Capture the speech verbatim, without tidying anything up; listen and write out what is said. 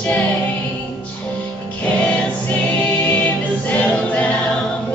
Change. You can't seem to settle down.